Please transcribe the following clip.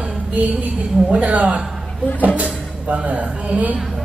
มีนี่ติดหูตลอด ฟังเหรอ อือฮึ